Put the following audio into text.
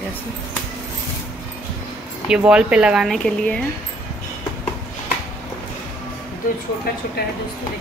ये वॉल पे लगाने के लिए है। दो छोटा छोटा है दोस्तों।